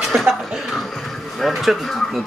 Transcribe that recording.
Вот что ты тут?